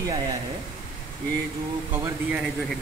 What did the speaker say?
आया है। ये जो कवर दिया है जो।